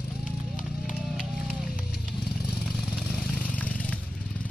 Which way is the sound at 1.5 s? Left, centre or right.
Centre.